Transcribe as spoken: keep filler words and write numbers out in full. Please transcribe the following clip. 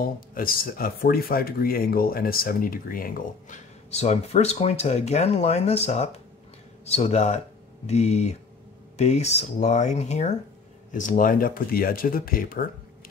A, a forty-five degree angle, and a seventy degree angle. So I'm first going to again line this up so that the base line here is lined up with the edge of the paper.